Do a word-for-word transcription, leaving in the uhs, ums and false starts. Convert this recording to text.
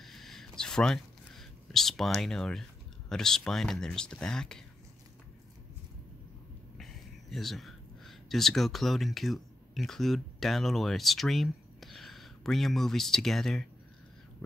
It's front, there's spine or other spine, and there's the back. There's a, does it go code include, include, download or stream? Bring your movies together.